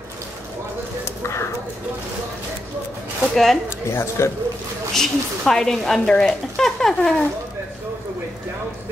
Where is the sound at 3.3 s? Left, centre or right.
Centre.